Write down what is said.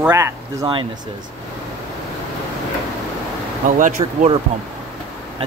Rat design this is. Electric water pump.